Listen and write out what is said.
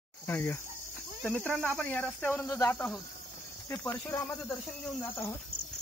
तर मित्रांनो, आपण या रस्त्यावरून जो जात आहोत ते परशुरामाचं दर्शन घेऊन जात आहोत.